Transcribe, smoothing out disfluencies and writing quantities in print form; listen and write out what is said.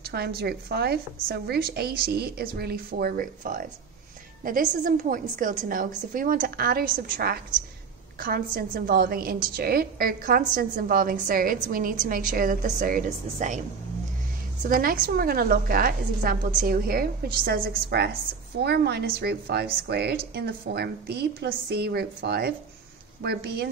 Times root 5. So root 80 is really 4 root 5. Now this is an important skill to know because if we want to add or subtract constants involving integer or constants involving surds, we need to make sure that the surd is the same. So the next one we're going to look at is example 2 here, which says express 4 minus root 5 squared in the form b plus c root 5, where b and